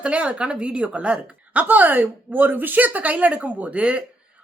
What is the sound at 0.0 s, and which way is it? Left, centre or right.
A woman's voice, right.